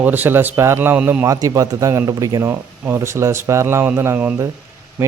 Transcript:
ஒரு சில ஸ்பேர்லாம் வந்து மாற்றி பார்த்து தான் கண்டுபிடிக்கணும். ஒரு சில ஸ்பேர்லாம் வந்து நாங்கள் வந்து.